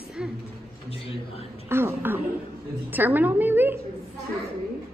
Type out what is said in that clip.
Oh. Terminal maybe?